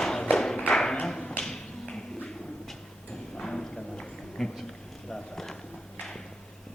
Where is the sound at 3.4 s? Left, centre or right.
Centre.